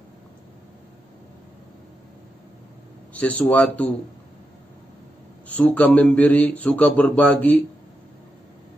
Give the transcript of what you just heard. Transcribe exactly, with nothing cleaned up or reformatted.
Sesuatu, suka memberi, suka berbagi.